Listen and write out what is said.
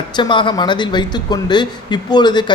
அச்சமாக மனதில் வைத்துக்கொண்டு இப்பொழுது.